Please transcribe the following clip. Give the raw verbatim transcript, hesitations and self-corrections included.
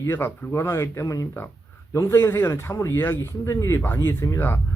이해가 불가능하기 때문입니다. 영적인 세계는 참으로 이해하기 힘든 일이 많이 있습니다.